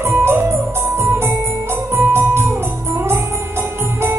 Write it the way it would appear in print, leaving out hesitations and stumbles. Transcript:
(no speech)